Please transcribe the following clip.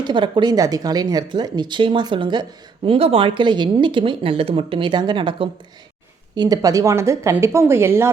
வரக்கூடிய இந்த அதிகாலை நேரத்தில் நிச்சயமாக சொல்லுங்கள், உங்கள் வாழ்க்கையில் என்றைக்குமே நல்லது மட்டுமே தாங்க நடக்கும். இந்த பதிவானது கண்டிப்பாக உங்கள் எல்லா.